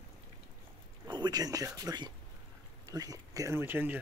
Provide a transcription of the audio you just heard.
Oh, with Ginger, looky. Looky, get in with Ginger.